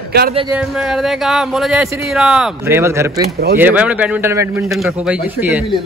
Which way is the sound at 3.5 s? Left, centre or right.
Centre.